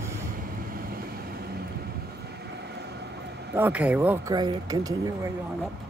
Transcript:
Okay, we'll continue right on up.